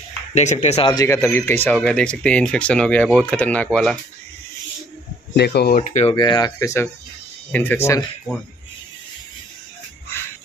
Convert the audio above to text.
देख सकते हैं साहब जी का तबीयत कैसा हो गया, देख सकते हैं इन्फेक्शन हो गया है बहुत खतरनाक वाला। देखो होठ पे हो गया, आँख पे सब इन्फेक्शन।